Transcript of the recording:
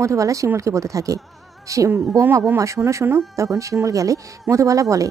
মধুবালা শিমুলকে বলতে থাকে, বৌমা বৌমা শোনো শোনো। তখন শিমুল গেলে মধুবালা বলে,